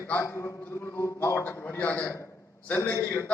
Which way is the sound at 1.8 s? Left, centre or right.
Left.